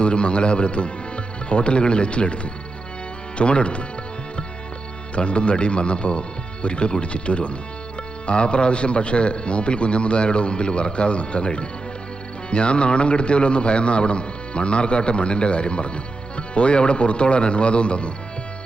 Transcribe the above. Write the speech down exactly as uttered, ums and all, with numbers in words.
ഒരു മംഗലാപുരത്തും ഹോട്ടലുകളിൽ എച്ചിലെടുത്തു, ചുമടെടുത്തു. തണ്ടും തടിയും വന്നപ്പോൾ ഒരിക്കൽ കൂടി ചിറ്റൂർ വന്നു. ആ പ്രാവശ്യം പക്ഷേ മൂപ്പിൽ കുഞ്ഞമ്മദായരുടെ മുമ്പിൽ വറക്കാതെ നിൽക്കാൻ കഴിഞ്ഞു. ഞാൻ നാണം കെടുത്തിയവലൊന്ന് ഭയന്നാവണം മണ്ണാർക്കാട്ടെ മണ്ണിന്റെ കാര്യം പറഞ്ഞു. പോയി അവിടെ പുറത്തോളാൻ അനുവാദവും തന്നു.